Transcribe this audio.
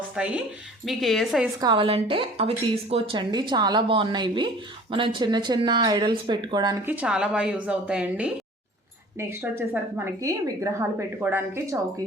వస్తాయి. మీకు ఏ సైజ్ కావాలంటే అవి తీసుకోవచ్చండి. చాలా బాగున్నాయి ఇవి. మనం చిన్న చిన్న ఐడల్స్ పెట్టుకోవడానికి చాలా బాగా యూజ్ అవుతాయండి. నెక్స్ట్ వచ్చేసరికి మనకి విగ్రహాలు పెట్టుకోవడానికి చౌకీ.